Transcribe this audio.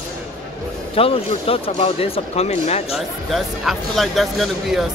Tell us your thoughts about this upcoming match. I feel like that's going to be a